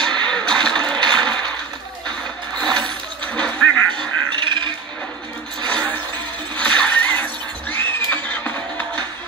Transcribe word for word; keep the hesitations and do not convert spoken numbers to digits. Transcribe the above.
Finish him!